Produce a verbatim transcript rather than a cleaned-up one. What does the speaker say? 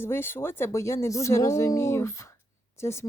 Ви що це, бо я не дуже розумію. Смурф. Це.